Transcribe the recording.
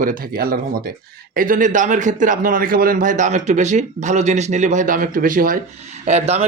করে থাকি আল্লাহর রহমতে। এই জন্য দামের ক্ষেত্রে আপনারা অনেকে বলেন ভাই দাম একটু বেশি, ভালো জিনিস নিলে ভাই দাম একটু বেশি হয়। দামের।